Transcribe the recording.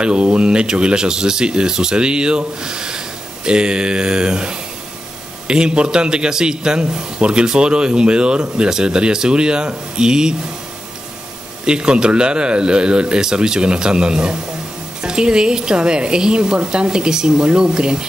Algún hecho que le haya sucedido. Es importante que asistan porque el foro es un veedor de la Secretaría de Seguridad y es controlar el servicio que nos están dando. A partir de esto, a ver, es importante que se involucren.